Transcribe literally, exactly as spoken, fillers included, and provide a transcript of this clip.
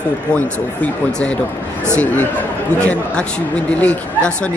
Four points or three points ahead of City. We can actually win the league. That's only.